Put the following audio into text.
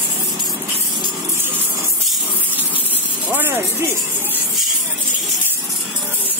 Оля, иди.